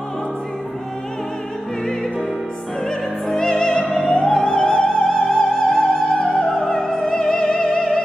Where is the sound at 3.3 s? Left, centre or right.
Centre.